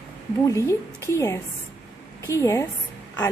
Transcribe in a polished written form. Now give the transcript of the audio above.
Bouli, qui est-ce? Qui est-ce?